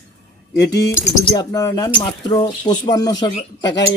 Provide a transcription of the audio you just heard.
এটি যদি আপনারা নেন মাত্র 5500 টাকায়।